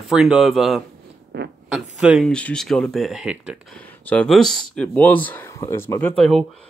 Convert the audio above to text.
Friend over, and things just got a bit hectic. So this, it's my birthday haul.